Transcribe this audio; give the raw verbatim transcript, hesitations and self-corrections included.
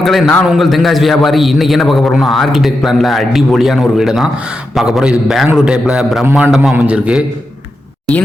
மக்களே, நான் உங்கள் தென்காசி வியாபாரி. இன்றைக்கி என்ன பார்க்க போகிறோம்னா, ஆர்கிடெக்ட் பிளானில் அடிபொலியான ஒரு வீடு தான் பார்க்க போகிறோம். இது பெங்களூர் டைப்பில் பிரம்மாண்டமாக அமைஞ்சிருக்கு.